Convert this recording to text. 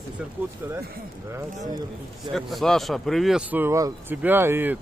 С Иркутска, да? Да, с Иркутска. Саша, приветствую вас, тебя и